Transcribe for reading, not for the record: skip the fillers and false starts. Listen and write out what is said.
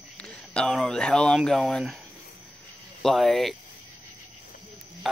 I don't know where the hell I'm going. Like,